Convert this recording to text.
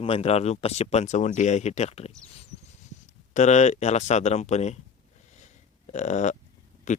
Mahindra Arjun 555 DI हे tractor आहे. तर ह्याला साधारणपणे.